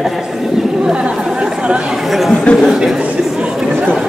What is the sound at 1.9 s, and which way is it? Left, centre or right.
Speech, centre.